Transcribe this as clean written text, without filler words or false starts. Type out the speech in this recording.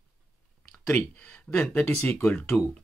3. Then that is equal to